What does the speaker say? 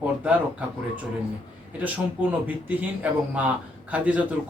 পর্দা রক্ষা করে চলেননি। এটা সম্পূর্ণ ভিত্তিহীন এবং মা খাদিজাতুল।